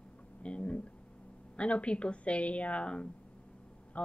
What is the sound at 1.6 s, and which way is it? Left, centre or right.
A woman's voice, left.